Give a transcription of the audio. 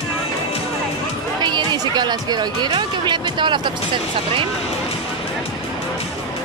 Και γυρίσει κιόλας γύρω-γύρω και βλέπετε όλα αυτά που σας έδειξα πριν.